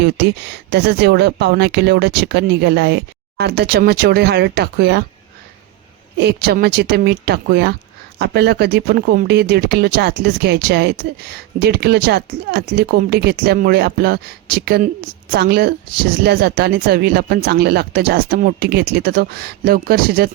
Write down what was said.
होती, त्याचंच एवढं 0.75 किलो एवढं चिकन निघालं आहे. अर्धा चमच एवढे हळद टाकूया, 1 चमच इथे मीठ टाकूया. आपल्याला कधी पण कोंबडी ही 1.5 किलोच्या आतलीच घ्यायची आहे. 1.5 किलोच्या आतली कोंबडी घेतल्यामुळे आपलं चिकन चांगलं शिजल्या जातं आणि चवीला पण चांगलं लागतं. जास्त मोठी घेतली तर तो लवकर शिजत.